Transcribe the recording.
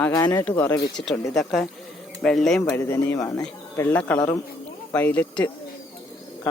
ആകാനായിട്ട് കുറേ വെച്ചിട്ടുണ്ട്. ഇതൊക്കെ വെള്ളയും വഴുതനയുമാണ്. വെള്ള കളറും വയലറ്റ്.